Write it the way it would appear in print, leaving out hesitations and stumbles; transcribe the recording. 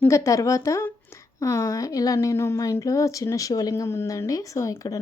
ఇంకా తర్వాత ఇలా నేను మా ఇంట్లో చిన్న శివలింగం ఉందండి. సో ఇక్కడ.